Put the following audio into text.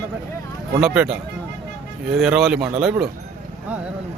కొండపేట. ఏది, ఎర్రవల్లి మండలం ఇప్పుడు?